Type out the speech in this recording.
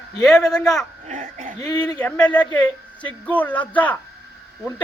ఏ విధంగా ఈ ఎమ్మెల్యేకి సిగ్గు లజ్జ ఉంటే.